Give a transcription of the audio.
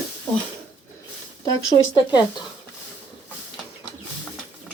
О, так щось таке то.